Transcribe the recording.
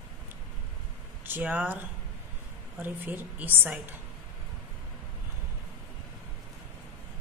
4 और फिर इस साइड।